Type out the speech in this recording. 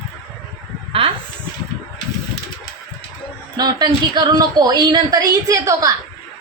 हा, नौटंकी करू नको. ई नंतर ईच येतो का?